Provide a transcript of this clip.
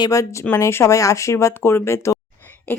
এবার মানে সবাই আশীর্বাদ করবে। তো।